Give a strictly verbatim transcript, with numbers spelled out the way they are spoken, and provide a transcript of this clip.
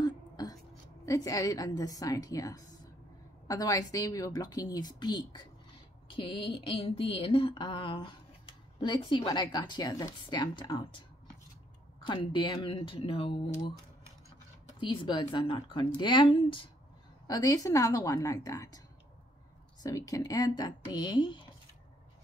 Uh, let's add it on this side, yes. Otherwise, they we were blocking his beak. Okay, and then uh, let's see what I got here that's stamped out. Condemned, no. These birds are not condemned. Oh, there's another one like that. So we can add that there.